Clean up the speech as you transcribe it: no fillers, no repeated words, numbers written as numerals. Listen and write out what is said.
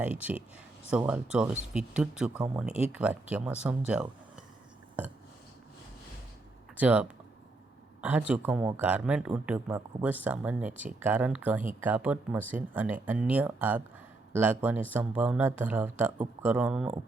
છે. સવાલ 24. વિદ્યુત જોખમોને એક વાક્યમાં સમજાવો. જવાબ: આ જોખમો ગાર્મેન્ટ ઉદ્યોગમાં ખૂબ જ સામાન્ય છે, કારણ કે અહીં કાપડ મશીન અને અન્ય આગ લાગવાની સંભાવના ધરાવતા ઉપકરણોનો.